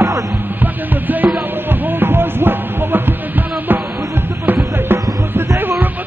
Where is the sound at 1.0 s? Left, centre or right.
Right.